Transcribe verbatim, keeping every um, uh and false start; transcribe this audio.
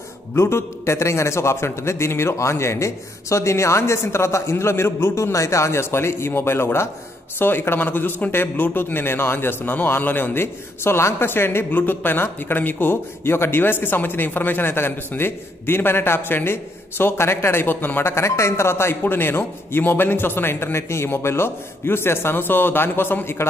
Bluetooth tethering అనేసి ఒక option ఉంటుంది, దీన్ని మీరు ఆన్ చేయండి. సో దీన్ని ఆన్ చేసిన తర్వాత ఇందులో మీరు బ్లూటూత్ అయితే ఆన్ చేసుకోవాలి ఈ మొబైల్లో కూడా. సో ఇక్కడ మనకు చూసుకుంటే బ్లూటూత్ నేను ఆన్ చేస్తున్నాను, ఆన్లోనే ఉంది. So long press చేయండి బ్లూటూత్ పైన. ఇక్కడ మీకు ఈ యొక్క డివైస్ కి సంబంధించిన ఇన్ఫర్మేషన్ అయితే కనిపిస్తుంది, దీనిపైన ట్యాప్ చేయండి. సో కనెక్టెడ్ అయిపోతుంది అనమాట. కనెక్ట్ అయిన తర్వాత ఇప్పుడు నేను ఈ మొబైల్ నుంచి వస్తున్న ఇంటర్నెట్ ని ఈ మొబైల్లో యూస్ చేస్తాను. సో దానికోసం ఇక్కడ